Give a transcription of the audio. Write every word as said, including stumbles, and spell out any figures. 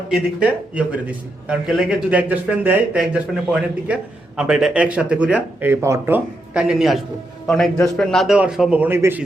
এদিকটা ইয়ে করে দিছি, কারণ কেলেগে যদি অ্যাডজাস্ট ফ্যান দেয় তো অ্যাডজাস্ট ফ্যানের পয়েন্টের দিকে আমরা এটা একসাথে করিয়া এই পাওয়ারটা টাইনে নিয়ে আসবো, কারণ অ্যাডজাস্ট ফ্যান না দেওয়ার সম্ভাবনাই বেশি।